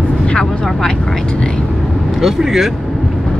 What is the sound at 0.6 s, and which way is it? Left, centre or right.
Vehicle, centre.